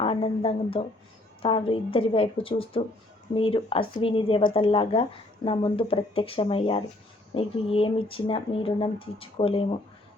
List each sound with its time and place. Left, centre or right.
0.0 s speech: left